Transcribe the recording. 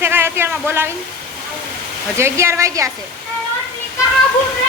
કાંઈ અત્યારમાં બોલાવીને? હજી 11 વાગ્યા છે.